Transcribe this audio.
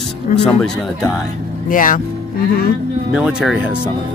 Somebody's going to die. Yeah. Mm-hmm. Military has some of